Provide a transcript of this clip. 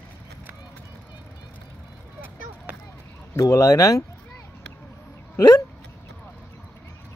ដួលហើយហ្នឹងលឿន។